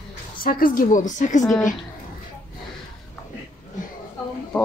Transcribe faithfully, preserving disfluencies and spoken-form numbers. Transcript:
Sakız gibi oldu, sakız gibi.